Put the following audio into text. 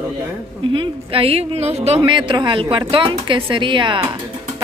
Ahí unos 2 metros al cuartón, que sería.